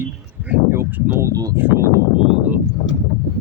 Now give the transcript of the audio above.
Yok ne oldu, şu oldu, bu oldu.